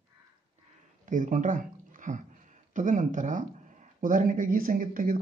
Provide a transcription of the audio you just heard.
ತೆಗೆದುಕೊಂಡ್ರಾ? ಹಾಂ. ತದನಂತರ ಉದಾಹರಣೆಗೆ ಈ ಸಂಖ್ಯೆ ತೆಗೆದುಕೊಂಡು.